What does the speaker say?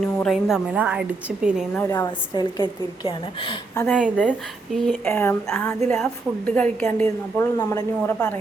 നൂറയും തമ്മിൽ അടിച്ച് പിരിയുന്ന ഒരു അവസ്ഥയിലേക്ക് എത്തിയിരിക്കുകയാണ്. അതായത് ഈ ആദില ഫുഡ് കഴിക്കാണ്ടിരുന്നപ്പോൾ നമ്മുടെ നൂറ.